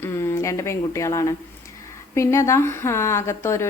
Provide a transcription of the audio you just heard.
രണ്ട് പെൺകുട്ടികളാണ്. പിന്നെ അതാ അകത്തോരോ.